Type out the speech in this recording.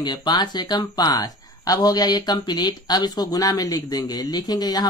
5 एकम 5। अब हो गया ये कंप्लीट। अब इसको गुना में लिख देंगे, लिखेंगे यहाँ।